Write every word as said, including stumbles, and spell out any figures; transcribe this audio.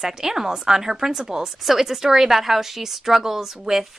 Animals on her principles. So it's a story about how she struggles with